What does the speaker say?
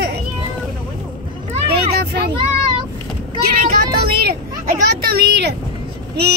There you go, Freddy. Dude, I got the leader. I got the leader.